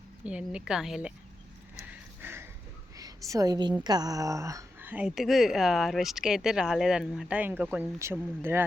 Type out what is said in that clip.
ఇవన్నీ కాయలే. సో ఇవి ఇంకా అయితే హార్వెస్ట్కి అయితే రాలేదన్నమాట, ఇంకా కొంచెం ముద్ర.